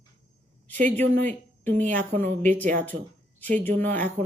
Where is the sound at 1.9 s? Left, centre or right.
Centre.